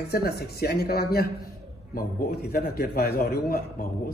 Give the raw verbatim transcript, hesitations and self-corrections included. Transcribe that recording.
Rất là sạch sẽ nha các bác nhé. Màu gỗ thì rất là tuyệt vời rồi đúng không ạ? Màu gỗ.